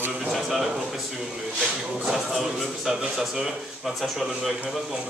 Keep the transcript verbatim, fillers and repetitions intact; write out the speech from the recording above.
რომლებიც ეს არის პროფესიული ტექნიკური სასწავლებლები, სადაც ასევე მათ საშუალება ექნებათ.